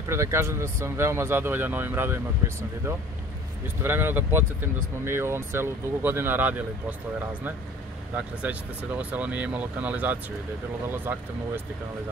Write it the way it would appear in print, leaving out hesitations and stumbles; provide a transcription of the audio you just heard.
Najpre da kažem da sam veoma zadovoljan ovim radovima koje sam video. Istovremeno da podsetim da smo mi u ovom selu dugo godina radili poslove razne. Dakle, sećate se da ovo selo nije imalo kanalizaciju i da je bilo vrlo zahtevno uvesti kanalizaciju.